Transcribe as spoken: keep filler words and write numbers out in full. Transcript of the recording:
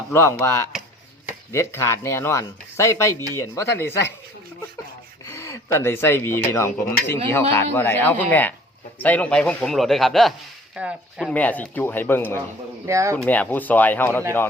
รับรองว่า เด็ดขาดแน่นอน ใส่ไปบีอั่นบ่ทันได้ใส่ ท่านได้ใส่บีพี่น้องผมสิ่งที่เฮาขาดบ่ได้เอาคุณแม่ใส่ลงไปผมผมโหลดเด้อครับเด้อ ครับ คุณแม่สิจุให้เบิ่งมื้อนี้ เดี๋ยว คุณแม่ผู้ซอยเฮาเนาะพี่น้อง